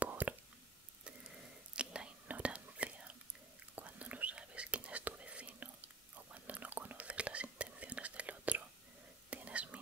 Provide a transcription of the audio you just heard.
Por la ignorancia, cuando no sabes quién es tu vecino o cuando no conoces las intenciones del otro, tienes miedo.